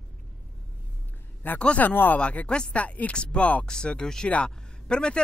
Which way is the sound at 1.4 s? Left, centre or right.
Centre.